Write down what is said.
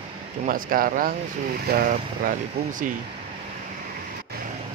Cuma sekarang sudah beralih fungsi.